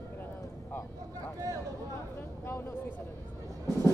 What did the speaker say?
Granada. Oh, Oh no, Switzerland.